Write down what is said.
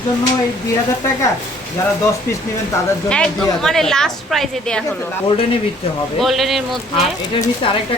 জন্য এই 2000 টাকা, যারা 10 পিস নেবেন তাদের জন্য 2000 একদম মানে টাকা। লাস্ট প্রাইজে দেয়া হলো। গোল্ডেনের ভিতরে হবে। গোল্ডেনের মধ্যে। আর এটার ভিতরে আরেকটা।